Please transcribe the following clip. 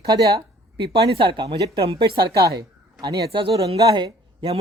एखाद्या पिपाणीसारखा म्हणजे ट्रम्पेटसारखा आहे आणि याचा जो रंग आहे यामुळे.